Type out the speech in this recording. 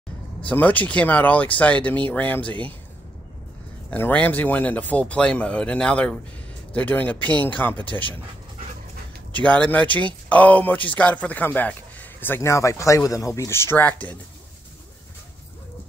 So Mochi came out all excited to meet Ramsey, and Ramsey went into full play mode, and now they're doing a peeing competition. You got it, Mochi? Oh, Mochi's got it for the comeback. He's like, now if I play with him, he'll be distracted.